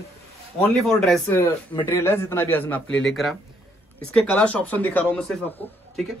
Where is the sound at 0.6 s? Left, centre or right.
Centre.